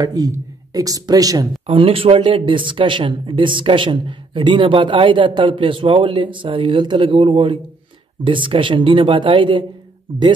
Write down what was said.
E، expression. او next word دی discussion. Discussion، D نه بعد I ده، third place vowel دی، sorry، دلته لګول غواړي. Discussion، D نه بعد I دی.